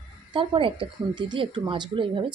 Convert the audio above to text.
তারপরে একটা খুন্তি দিয়ে একটু মাছগুলো এইভাবে।